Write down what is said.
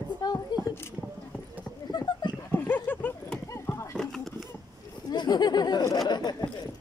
かわいい。